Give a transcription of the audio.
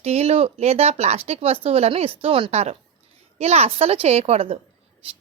Steel లేదా plastic వస్తువులను ఇస్తూ ఉంటారు. ఇలా అస్సలు చేయకూడదు.